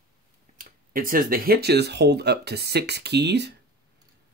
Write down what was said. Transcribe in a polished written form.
It says the hitches hold up to 6 keys.